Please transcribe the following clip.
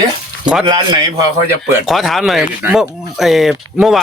ขอ ร้านไหนพอเขาจะเปิด ขอถามหน่อยเมื่อวาน